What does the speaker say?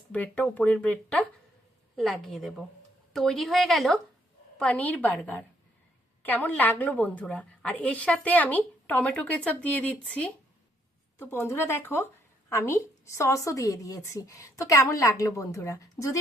ব্রেডটা, উপরের ব্রেডটা লাগিয়ে দেব। তৈরি হয়ে গেল পনির বার্গার। কেমন লাগলো বন্ধুরা? আর এর সাথে আমি টমেটো কেচাপ দিয়ে দিচ্ছি। তো বন্ধুরা দেখো, আমি সসও দিয়ে দিয়েছি। তো কেমন লাগলো বন্ধুরা? যদি